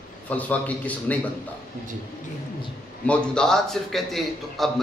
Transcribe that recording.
फ़लसफ़ा की किस्म नहीं बनता। जी। मौजूदात सिर्फ कहते हैं तो अब।